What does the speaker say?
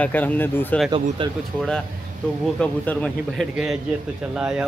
आकर हमने दूसरा कबूतर को छोड़ा तो वो कबूतर वहीं बैठ गया, ये तो चला आया।